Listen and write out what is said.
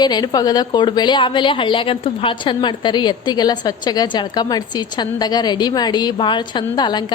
ನೆನಪಾಗೋದ ಕೋಡ್ಬೇಳಿ. ಆಮೇಲೆ ಹಳ್ಳ್ಯಾಗಂತೂ ಭಾಳ ಚಂದ ಮಾಡ್ತಾರೆ. ಎತ್ತಿಗೆಲ್ಲ ಸ್ವಚ್ಛಗ ಜಳಕ ಮಾಡಿಸಿ ಚಂದಾಗ ರೆಡಿ ಮಾಡಿ ಭಾಳ ಚಂದ ಅಲಂಕಾರ.